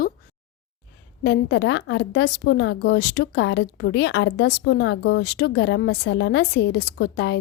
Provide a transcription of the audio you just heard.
ನಂತರ ಅರ್ಧ ಸ್ಪೂನ್ ಆಗೋವಷ್ಟು ಖಾರದ ಪುಡಿ, ಅರ್ಧ ಸ್ಪೂನ್ ಆಗೋವಷ್ಟು ಗರಂ ಮಸಾಲಾನ ಸೇರಿಸ್ಕೊತಾ.